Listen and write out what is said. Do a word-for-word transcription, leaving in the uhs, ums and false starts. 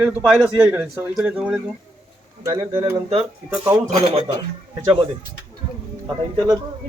तू पाहिलंस, ये इकडे स- इकडे जवळ ये तू. बॅलेट दिल्यानंतर इथं काउंट झालं मतदान ह्याच्यामध्ये. आता इथं.